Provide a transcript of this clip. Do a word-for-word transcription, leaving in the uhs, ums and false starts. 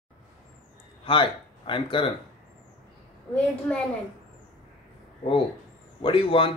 Hi, I'm Karan. Ved Menon. Oh, what do you want?